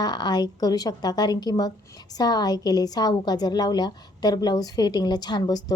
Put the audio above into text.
I करू शकता, कारण की मग 6 आय केले, 6 हुका जर लावल्या तर ब्लाऊज फिटिंगला छान बसतो.